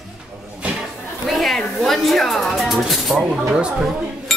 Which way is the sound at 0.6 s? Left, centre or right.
Right.